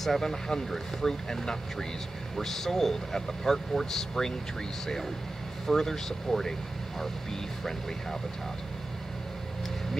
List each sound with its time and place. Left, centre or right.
0.0 s speech: centre
5.7 s speech: centre